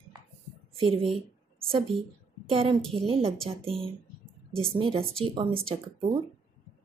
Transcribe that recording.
फिर वे सभी कैरम खेलने लग जाते हैं, जिसमें रस्टी और मिस्टर कपूर।